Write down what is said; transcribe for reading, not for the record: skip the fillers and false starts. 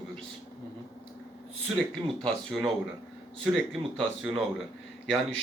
Virüs. Sürekli mutasyona uğrar. Sürekli mutasyona uğrar. Yani.